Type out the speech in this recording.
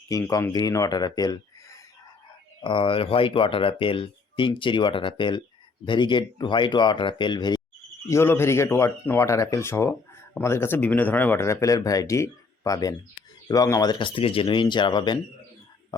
King Kong green water apple, white water apple, pink cherry water apple, variegate white water apple, yellow variegate water apple সহ আমাদের কাছে বিভিন্ন ধরনের water অ্যাপেলের variety পাবেন এবং আমাদের কাছ থেকে জেনুইন চারা পাবেন।